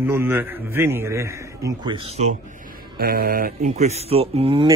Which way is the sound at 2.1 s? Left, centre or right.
Right.